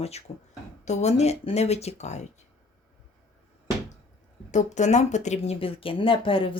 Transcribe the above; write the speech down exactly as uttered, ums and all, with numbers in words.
То вони не витікають. Тобто нам потрібні білки не перевзбовтані.